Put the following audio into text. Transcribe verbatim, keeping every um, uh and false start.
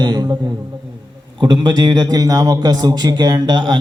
കുടുംബജീവിതത്തിൽ നാം ഒക്കെ സൂക്ഷിക്കേണ്ട.